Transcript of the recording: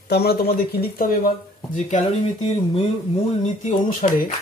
তার মানে তোমাদের কি লিখতে হবে এবার, যে ক্যালোরিমিতির মূল নীতি অনুসারে।